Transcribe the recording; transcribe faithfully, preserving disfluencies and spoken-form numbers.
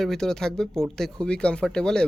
ভিতরে থাকবে, পরতে খুবই কমফোর্টেবল।